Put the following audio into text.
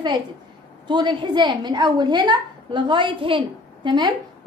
فاتت. طول الحزام من أول هنا لغاية هنا، تمام.